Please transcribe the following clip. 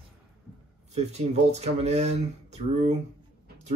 15 volts coming in through